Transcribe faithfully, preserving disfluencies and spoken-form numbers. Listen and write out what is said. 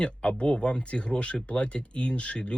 Або вам ці гроші платять інші люди.